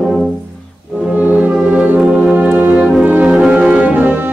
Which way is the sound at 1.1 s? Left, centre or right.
Right.